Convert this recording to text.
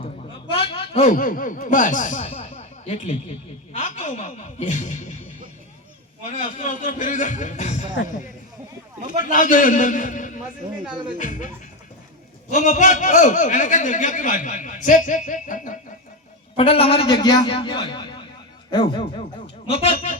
મફત. ઓ બસ એટલી. આ કેવું માં? મને અસ્ત્રો અસ્ત્રો ફેરવી દે. મફત લાવજો અંદર. ઓ મફત, એને કઈ જગ્યા કે બાજુ? શેઠ પટેલ, અમારી જગ્યા એવું. મફત.